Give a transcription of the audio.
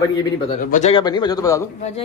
ये भी नहीं पता वजह क्या बनी, वजह तो बता दो। वजह।